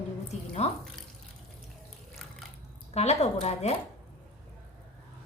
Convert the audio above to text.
ஊற்றிக்கணும், கலக்கக்கூடாது.